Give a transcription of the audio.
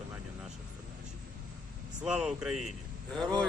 Виконання наших задач. Слава Україні! Герой!